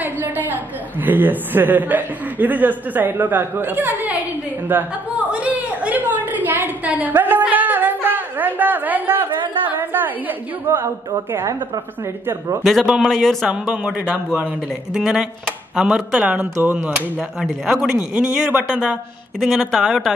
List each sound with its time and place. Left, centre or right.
0.0 s a woman's voice: right
5.3 s a sound: centre
9.7 s a woman's voice: right
13.0 s speech: centre
13.9 s a woman's voice: centre
15.0 s speech: centre
16.1 s a woman's voice: centre
17.4 s speech: centre
18.1 s a woman's voice: centre
19.4 s speech: centre